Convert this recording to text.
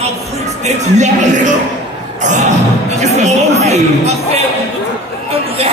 Freaks, yes. It's a movie. I said,